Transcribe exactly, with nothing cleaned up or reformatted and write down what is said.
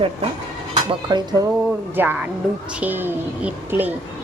કરતો. બખડી થોડું જાડું છે એટલે.